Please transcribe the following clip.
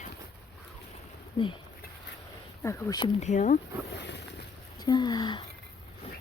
네, 나가보시면 돼요. 자.